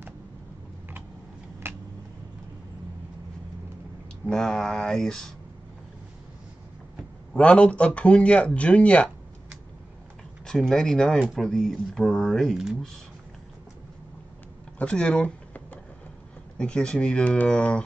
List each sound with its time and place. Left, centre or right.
1.6 s a sound: right
4.3 s speech: centre
7.3 s speech: centre
10.4 s speech: centre
14.8 s a sound: centre
16.5 s speech: centre